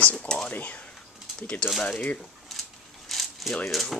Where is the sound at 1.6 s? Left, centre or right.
Left.